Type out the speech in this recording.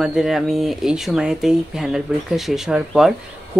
আমাদের আমি এই সময়তেই ফাইনাল পরীক্ষা শেষ হওয়ার পর।